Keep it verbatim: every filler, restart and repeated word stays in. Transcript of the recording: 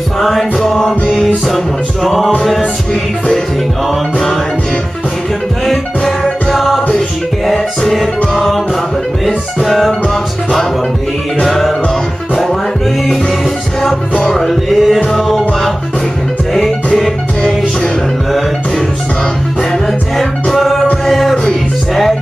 Find for me someone strong and sweet fitting on my knee. He can keep her job if she gets it wrong. Up at Mister Marks, I won't need her long. All I need is help for a little while. He can take dictation and learn to smile. And a temporary.